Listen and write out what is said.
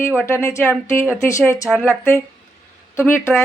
वाटाण्याची आमटी अतिशय छान लागते. तुम्ही ट्राय.